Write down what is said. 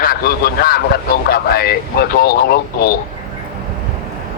5005มันก็ตรงกับไอ้เบอร์โทรของหลวงปู่